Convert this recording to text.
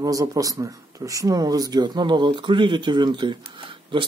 Два запасных. То есть что надо сделать? Надо открутить эти винты.